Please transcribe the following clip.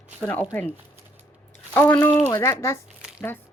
Gonna open. Oh no, that's